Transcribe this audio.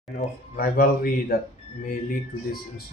Of rivalry that may lead to this incident.